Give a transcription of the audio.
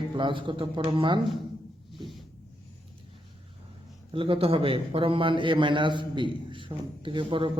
Plus কত? পরম মান বি। তাহলে কত হবে? পরম মান এ মাইনাস বি সব থেকে বড়।